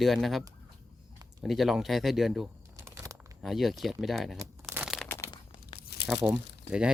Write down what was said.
เดือนนะครับ วันนี้จะลองใช้ไส้เดือนดู หาเหยื่อเขียดไม่ได้นะครับ ครับผมเดี๋ยวจะให้